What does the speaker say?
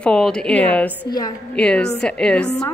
Fold is